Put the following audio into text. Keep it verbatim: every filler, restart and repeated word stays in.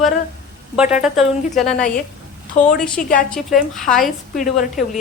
बटाटा तळून घेतलेला नाही आहे. थोडीशी गॅसची फ्लेम हाय स्पीडवर ठेवली.